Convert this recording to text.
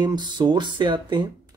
Source से आते हैं।